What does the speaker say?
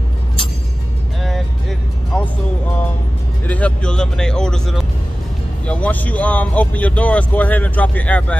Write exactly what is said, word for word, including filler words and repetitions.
And it also, um, it'll help you eliminate odors. It'll, yeah, once you um, open your doors, go ahead and drop your airbag.